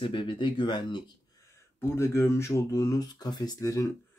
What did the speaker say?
Sebebi de güvenlik. Burada görmüş olduğunuz kafeslerin